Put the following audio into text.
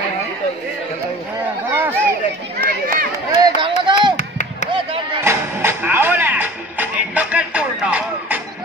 Ahora le toca el turno.